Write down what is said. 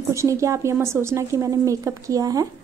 कुछ नहीं किया, आप ये मत सोचना कि मैंने मेकअप किया है।